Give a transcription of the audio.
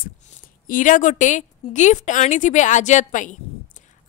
ଇରା ଗୋଟେ ଗିଫ୍ଟ ଆଣିଥିବେ ଆଜାଦ ପାଇଁ।